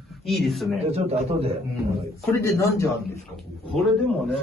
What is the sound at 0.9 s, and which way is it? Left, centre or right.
Speech, centre.